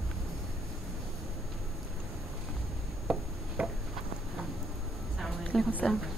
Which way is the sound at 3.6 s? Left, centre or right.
Right.